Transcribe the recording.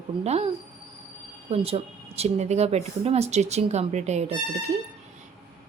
కాకుండా కొంచెం చిన్నదిగా పెట్టుకుంటే మన స్టిచ్చింగ్ కంప్లీట్ అయ్యేటప్పటికి.